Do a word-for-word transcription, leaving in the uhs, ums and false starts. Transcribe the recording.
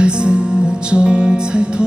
食物在砌。